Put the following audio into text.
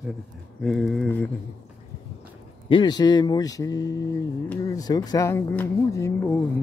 일시무시 일석상극무진본.